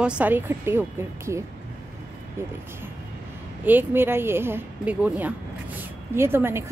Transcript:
बहुत सारी इकट्ठी होकर रखी है। ये देखिए, एक मेरा ये है बिगोनिया, ये तो मैंने